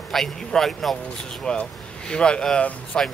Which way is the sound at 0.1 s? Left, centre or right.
Centre.